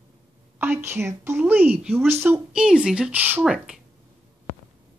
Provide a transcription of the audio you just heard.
I can't believe you were so easy to trick.